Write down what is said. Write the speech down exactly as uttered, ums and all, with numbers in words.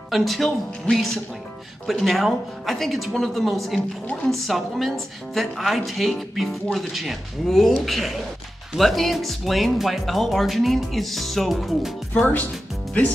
Until recently. But now, I think it's one of the most important supplements that I take before the gym. Okay, let me explain why L-arginine is so cool. First, this